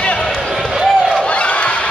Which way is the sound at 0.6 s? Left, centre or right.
Centre.